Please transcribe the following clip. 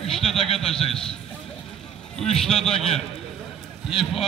Uchta taka tashlaysiz. Uchta taka.